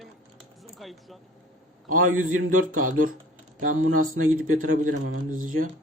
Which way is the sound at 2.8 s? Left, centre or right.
Right.